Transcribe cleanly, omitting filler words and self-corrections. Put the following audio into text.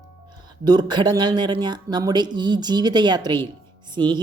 ദുർഘടങ്ങൾ നിറഞ്ഞ നമ്മുടെ ഈ ജീവിതയാത്രയിൽ.